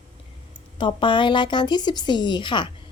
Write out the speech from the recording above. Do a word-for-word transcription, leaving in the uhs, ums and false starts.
ต่อไปรายการที่ สิบสี่ ค่ะ